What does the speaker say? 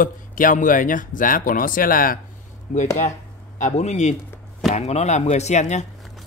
Keo 10 nhá, giá của nó sẽ là 10k, à 40.000. Bản của nó là 10 cm nhá.